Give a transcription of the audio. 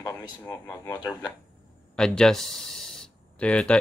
Mismo mag motor block. Adjust Toyota.